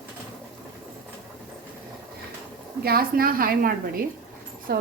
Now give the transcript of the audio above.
ಗ್ಯಾಸ್ನ high ಮಾಡಬೇಡಿ. So